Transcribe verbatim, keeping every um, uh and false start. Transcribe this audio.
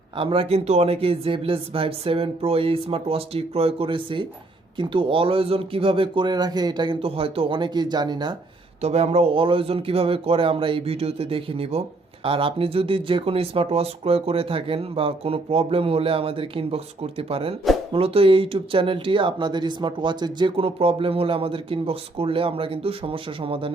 আমরা কিন্তু অনেকেই জেবলেস vibe seven pro এই স্মার্ট ওয়াচটি ক্রয় করেছি, কিন্তু অলওয়েজ অন কিভাবে করে রাখে এটা কিন্তু হয়তো অনেকেই জানি না। তবে আমরা অলওয়েজ অন কিভাবে করে আমরা এই ভিডিওতে দেখে নিব। আর আপনি যদি যে কোনো স্মার্ট ওয়াচ ক্রয় করে থাকেন বা কোনো প্রবলেম হলে আমাদেরকে ইনবক্স করতে পারেন। মূলত এই ইউটিউব চ্যানেলটি আপনাদের স্মার্ট ওয়াচের যে কোনো প্রবলেম হলে আমাদেরকে ইনবক্স করলে আমরা কিন্তু সমস্যা সমাধান।